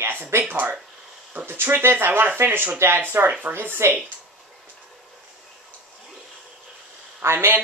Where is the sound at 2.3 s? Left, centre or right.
Right.